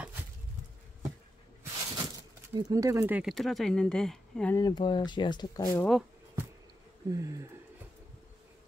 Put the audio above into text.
군데군데 이렇게 뚫어져 있는데 이 안에는 무엇이었을까요?